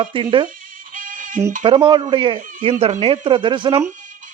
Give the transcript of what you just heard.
பெருமாளுடைய இந்த நேத்திர தரிசனம்.